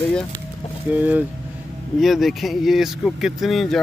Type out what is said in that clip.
रही है कि ये देखें, ये इसको कितनी।